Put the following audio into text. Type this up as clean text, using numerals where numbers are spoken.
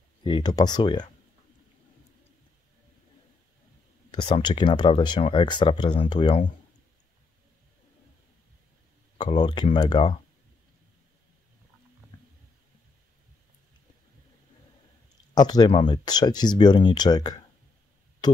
Jej to pasuje. Te samczyki naprawdę się ekstra prezentują. Kolorki mega. A tutaj mamy trzeci zbiorniczek. Tu